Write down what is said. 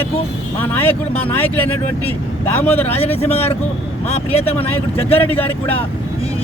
మా నాయకులైనటువంటి దామోదర రాజనరసింహ గారికి, మా ప్రియతమ నాయకుడు జగ్గారెడ్డి గారికి కూడా ఈ